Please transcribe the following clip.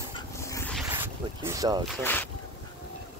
The cute dogs, huh?